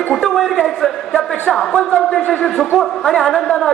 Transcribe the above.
कुठं वैर घ्यायचं, त्यापेक्षा आपण जाऊन त्यांच्याशी झुकू आणि आनंदानं.